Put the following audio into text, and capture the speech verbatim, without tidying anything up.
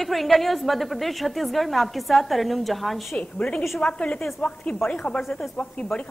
India news Madhya Pradesh Chhattisgarh में आपके साथ तरन्नुम जहान शेख। बुलेटिन की शुरुआत कर लेते हैं इस वक्त की बड़ी खबर से। तो इस वक्त की बड़ी।